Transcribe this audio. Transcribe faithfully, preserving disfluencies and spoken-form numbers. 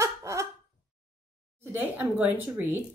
Today I'm going to read.